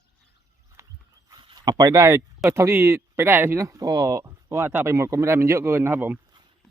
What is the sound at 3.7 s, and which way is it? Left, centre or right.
Speech, right.